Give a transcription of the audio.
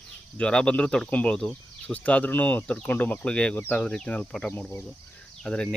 ಜ್ವರ ಬಂದರೂ ತಡ್ಕೊಬೋದು, ಸುಸ್ತಾದ್ರೂ ತಡ್ಕೊಂಡು ಮಕ್ಕಳಿಗೆ ಗೊತ್ತಾಗದ ರೀತಿಯಲ್ಲಿ ಪಾಠ ಮಾಡ್ಬೋದು. ಆದರೆ.